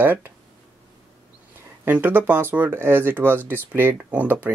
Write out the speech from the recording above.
Enter the password as it was displayed on the print.